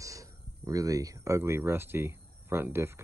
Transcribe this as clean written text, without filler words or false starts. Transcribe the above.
Really ugly, rusty front diff.